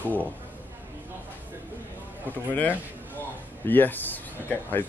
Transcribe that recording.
Cool. Put over there? Yes. Okay. I